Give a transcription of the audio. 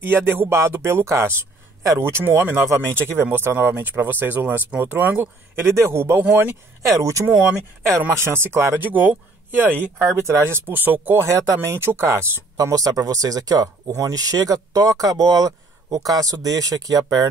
E é derrubado pelo Cássio. Era o último homem, novamente aqui, vai mostrar novamente para vocês o lance para um outro ângulo. Ele derruba o Rony, era o último homem, era uma chance clara de gol. E aí a arbitragem expulsou corretamente o Cássio. Para mostrar para vocês aqui, ó, o Rony chega, toca a bola, o Cássio deixa aqui a perna.